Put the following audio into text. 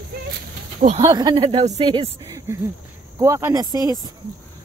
Kuha ka na daw, sis. Kuha ka na, sis.